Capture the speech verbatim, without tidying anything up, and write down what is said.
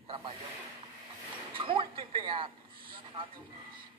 Trabalhando muito empenhados.